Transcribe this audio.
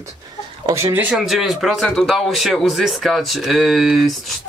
89% udało się uzyskać z